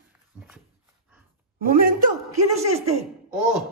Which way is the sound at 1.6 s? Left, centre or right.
Right.